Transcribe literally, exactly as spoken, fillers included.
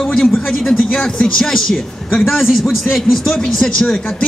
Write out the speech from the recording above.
Будем выходить на такие акции чаще, когда здесь будет стоять не сто пятьдесят человек, а